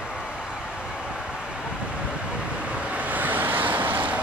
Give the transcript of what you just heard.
(no speech)